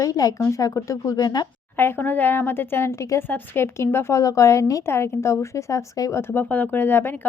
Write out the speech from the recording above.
Like, comment, share করতে ভুলবেন না। আর এখনও যারা আমাদের চ্যানেলটিকে সাবস্ক্রাইব কিংবা ফলো করেননি, তারা কিন্তু অবশ্যই সাবস্ক্রাইব অথবা ফলো করে যাবেন।